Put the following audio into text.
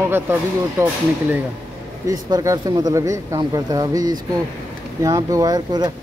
होगा तभी वो टॉप निकलेगा। इस प्रकार से मतलब ये काम करता है। अभी इसको यहाँ पे वायर को रख।